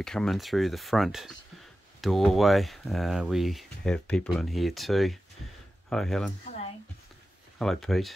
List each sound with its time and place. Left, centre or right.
0.0 s speech: centre
7.5 s speech: centre